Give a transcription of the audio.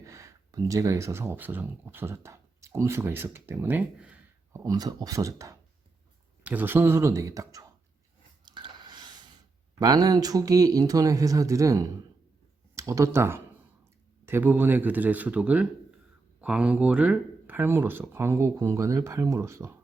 문제가 있어서 없어졌다. 꼼수가 있었기 때문에 없어졌다. 그래서 순서로 내기 딱 좋아. 많은 초기 인터넷 회사들은 얻었다. 대부분의 그들의 소득을 광고를 팔므로써, 광고 공간을 팔므로써.